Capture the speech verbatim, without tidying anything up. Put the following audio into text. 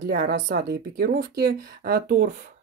Для рассады и пикировки торф.